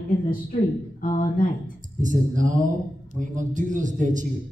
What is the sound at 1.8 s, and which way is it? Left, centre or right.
A man's voice, right.